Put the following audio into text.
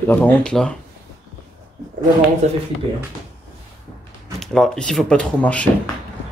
Là par contre, là. Là par contre, ça fait flipper, hein. Alors ici, faut pas trop marcher.